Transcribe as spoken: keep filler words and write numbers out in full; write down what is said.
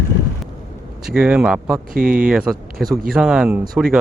지금 앞바퀴에서 계속 이상한 소리가.